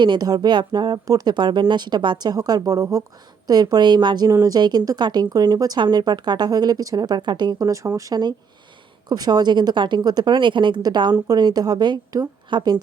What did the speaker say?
টেনে ধরবে, আপনারা পরতে পারবেন না, সেটা বাচ্চা হোক আর বড় হোক। তো এরপরে এই মার্জিন অনুযায়ী কিন্তু কাটিং করে নেব। সামনের পার্ট কাটা হয়ে গেলে পিছনের পার্ট কাটিংয়ে কোনো সমস্যা নেই, খুব সহজে কিন্তু কাটিং করতে পারেন। এখানে কিন্তু ডাউন করে নিতে হবে একটু হাফ ইঞ্চ।